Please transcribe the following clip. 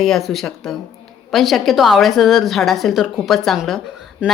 असू शकतं. पण शक्यतो आवळ्याचं जर झाड असेल तर खूपच चांगलं.